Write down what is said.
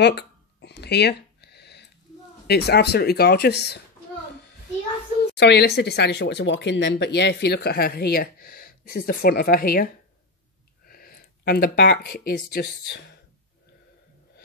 Look, here. It's absolutely gorgeous. Sorry, Alyssa decided she wanted to walk in then, but yeah, if you look at her here, this is the front of her here. And the back is just...